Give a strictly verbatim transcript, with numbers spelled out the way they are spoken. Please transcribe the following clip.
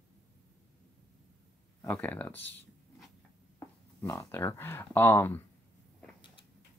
Okay, that's not there. Um,